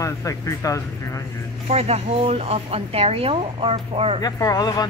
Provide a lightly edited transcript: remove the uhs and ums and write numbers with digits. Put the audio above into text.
It's like 3,300. For the whole of Ontario or for... Yeah, for all of